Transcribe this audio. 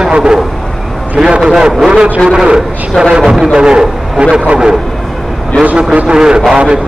하고 주님 앞에서 모든 죄들을 십자가에 맡긴다고 고백하고 예수 그리스도를 마음에.